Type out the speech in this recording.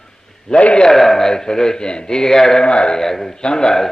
လိုက်ကြတော့မယ်ဆိုလို့ရှိရင်ဒီဒကာဒကာမတွေအခုချမ်းသာ။